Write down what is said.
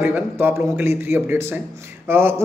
Everyone, तो आप लोगों के लिए 3 अपडेट्स हैं।